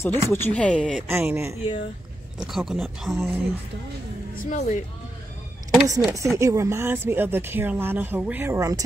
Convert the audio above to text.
So this is what you had, ain't it? Yeah. The coconut palm. Smell it. Oh, it smells. See, it reminds me of the Carolina Herrera. I'm